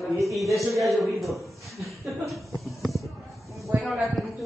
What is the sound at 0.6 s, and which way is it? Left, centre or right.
Speech, right.